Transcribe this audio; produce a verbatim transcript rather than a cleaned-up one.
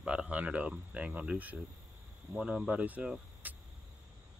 About a hundred of them. They ain't gonna do shit. One of them by themselves.